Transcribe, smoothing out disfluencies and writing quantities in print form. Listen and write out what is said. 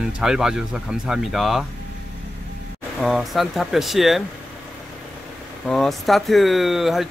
잘 봐주셔서 감사합니다. 싼타페 CM 스타트 할.